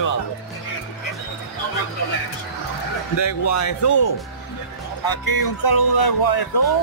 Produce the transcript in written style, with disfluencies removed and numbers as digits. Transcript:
De Guajesús. Aquí un saludo de Guajesús.